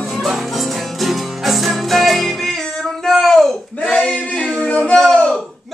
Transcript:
Black as can be. I said maybe you don't know, maybe you don't know.